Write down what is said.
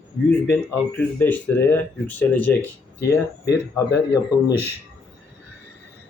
100.605 liraya yükselecek diye bir haber yapılmış.